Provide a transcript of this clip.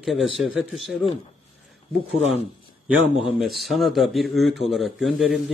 Ve sevfe tüselun. Bu Kur'an ya Muhammed sana da bir öğüt olarak gönderildi.